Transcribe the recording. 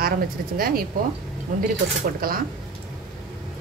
ஆரம்பிச்சிருச்சுங்க. இப்போது முந்திரி கொத்து போட்டுக்கலாம்.